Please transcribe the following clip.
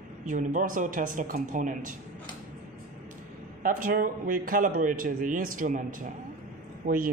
Universal Test Component. After we calibrate the instrument, we